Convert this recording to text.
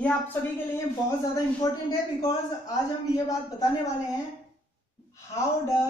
ये आप सभी के लिए बहुत ज़्यादा इंपॉर्टेंट है because आज हम ये बात बताने वाले हैं how does.